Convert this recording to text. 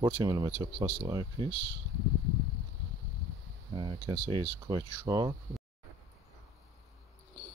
40mm Plossl eyepiece. You can see it's quite sharp.